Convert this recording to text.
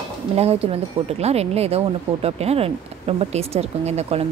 மிளகாய்த்தூள் வந்து போட்டுக்கலாம். ரெண்டில் ஏதோ ஒன்று போட்டோம் அப்படின்னா ரொம்ப டேஸ்ட்டாக இருக்குங்க இந்த குழம்பு.